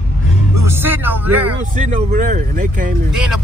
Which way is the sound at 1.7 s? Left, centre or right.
Right.